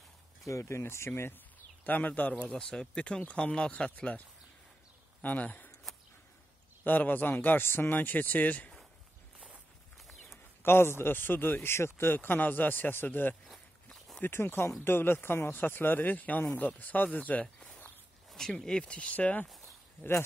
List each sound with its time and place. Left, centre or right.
0.5 s speech: left
1.9 s speech: left
2.5 s speech: centre
3.9 s speech: left
5.2 s speech: left
6.8 s speech: left
9.9 s a sound: centre
10.6 s a man's voice: left
19.4 s walk: centre